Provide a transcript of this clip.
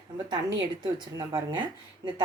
நம்ம தண்ணி எடுத்து வச்சுருந்தோம் பாருங்கள். இந்த